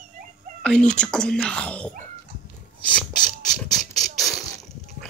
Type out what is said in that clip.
I need to go now.